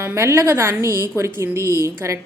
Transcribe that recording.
మెల్లగా దాన్ని కొరికింది. కరెక్ట్.